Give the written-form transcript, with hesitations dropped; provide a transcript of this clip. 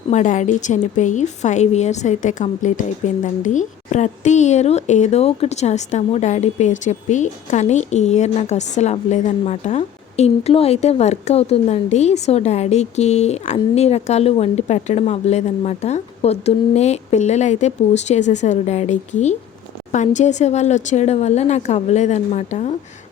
మా డాడీ చనిపోయి 5 ఇయర్స్ అయితే కంప్లీట్ అయిపోయిందండి. ప్రతి ఇయర్ ఏదో ఒకటి చేస్తాము డాడీ పేరు చెప్పి, కానీ ఈ ఇయర్ నాకు అస్సలు అవ్వలేదన్నమాట. ఇంట్లో అయితే వర్క్ అవుతుందండి. సో డాడీకి అన్ని రకాలు వండి పెట్టడం అవ్వలేదన్నమాట. పొద్దున్నే పిల్లలు అయితే పూజ చేసేసారు డాడీకి. పని చేసే వాళ్ళు వచ్చేయడం వల్ల నాకు అవ్వలేదన్నమాట.